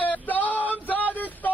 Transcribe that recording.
సాధిస్తాం.